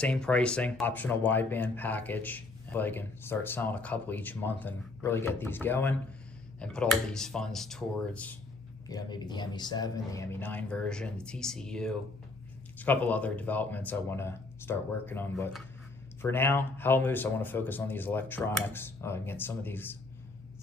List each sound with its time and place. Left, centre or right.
0.0 s a man's voice: centre